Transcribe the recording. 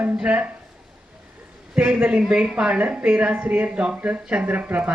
மன்ற தேர்தலின் வேட்பாளர் பேராசிரியர் டாக்டர் சந்திரபிரபா.